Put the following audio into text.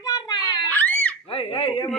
ఏయ్, ఏయ్, ఏం?